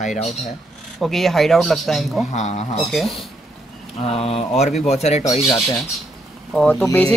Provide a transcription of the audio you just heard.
Hide out है। Okay, ये hide out लगता है इनको। हाँ। ओके। और भी बहुत सारे टॉयज आते हैं। और तो बेसिक।